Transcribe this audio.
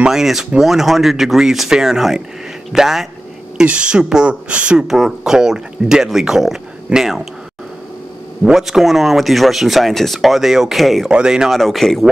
Minus 100 degrees Fahrenheit. That is super, super cold, deadly cold. Now, what's going on with these Russian scientists? Are they okay? Are they not okay?